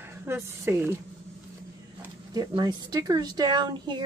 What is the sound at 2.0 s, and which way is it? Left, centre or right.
Speech, centre.